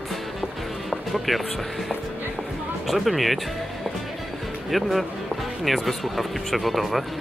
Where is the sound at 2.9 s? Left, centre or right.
Centre.